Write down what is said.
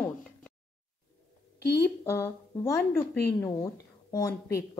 Keep a 1 rupee note on paper.